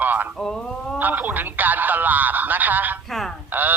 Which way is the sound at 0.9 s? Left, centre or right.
Right.